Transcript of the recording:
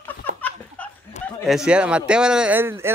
Es cierto, Mateo era